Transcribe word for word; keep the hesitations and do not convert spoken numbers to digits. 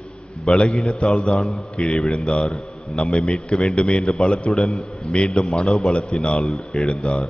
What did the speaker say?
பலகீனத்தால் தான் கீழே விழுந்தார். நம்மை மீட்க வேண்டுமே என்ற பலத்துடன் மீண்டும் மனோபலத்தினால் எழுந்தார்.